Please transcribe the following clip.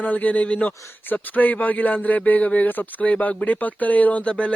ಚಾನಲ್ಗೆ ನೀವಿನ್ನು ಸಬ್ಸ್ಕ್ರೈಬ್ ಆಗಿಲ್ಲ ಅಂದರೆ ಬೇಗ ಬೇಗ ಸಬ್ಸ್ಕ್ರೈಬ್ ಆಗಿಬಿಡಿ. ಪಕ್ಕದಲ್ಲೇ ಇರುವಂಥ ಬೆಲ್.